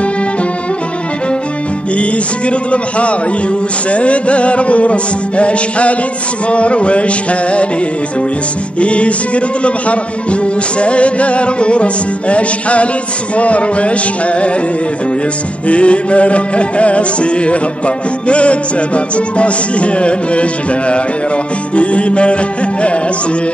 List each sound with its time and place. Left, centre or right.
2.7 s music: left
8.7 s music: left
15.7 s music: left
21.7 s music: left